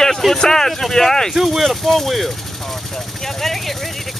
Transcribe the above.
Good time, should be all right. Two wheel to four wheel. Y'all better get ready to.